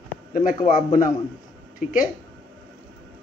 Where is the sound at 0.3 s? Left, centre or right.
Left.